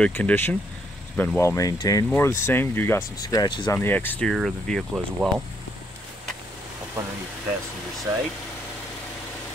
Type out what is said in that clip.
Good condition. It's been well maintained. More of the same. You got some scratches on the exterior of the vehicle as well. Up underneath the passenger side.